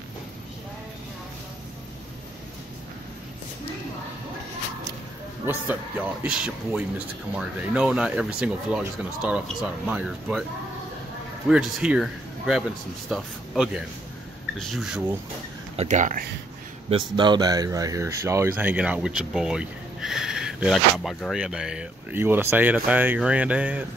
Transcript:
What's up, y'all? It's your boy, Mr. Kamar J. No, not every single vlog is gonna start off inside of Meijer's, but we're just here grabbing some stuff again, as usual. I got Miss No Day right here. She always hanging out with your boy. Then I got my granddad. You wanna say anything, granddad?